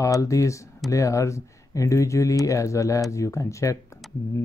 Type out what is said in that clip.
All these layers individually, as well as you can check.